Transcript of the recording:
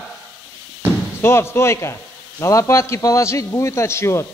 Стоп, стойка. На лопатки положить, будет отсчет.